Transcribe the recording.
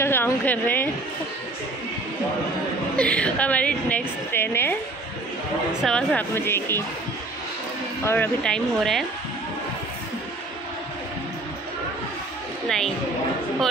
काम कर रहे हैं। हमारी नेक्स्ट ट्रेन है 7:15 बजे की और अभी टाइम हो रहा है 9।